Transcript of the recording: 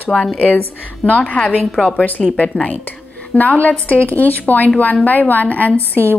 One is not having proper sleep at night. Now let's take each point one by one and see